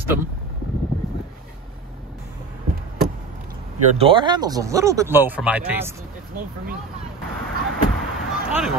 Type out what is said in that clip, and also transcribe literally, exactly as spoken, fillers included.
Your door handle's a little bit low for my taste. Yeah, It's, it's low for me. I don't even